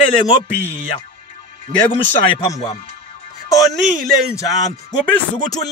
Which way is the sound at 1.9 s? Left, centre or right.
Left.